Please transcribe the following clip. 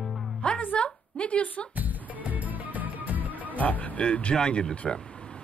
Ha Rıza, ne diyorsun? Ha, Cihangir lütfen.